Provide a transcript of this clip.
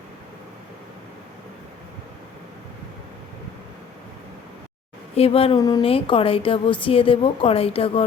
এবার উনুনে কড়াইটা বসিয়ে দেব। কড়াইটা গরম।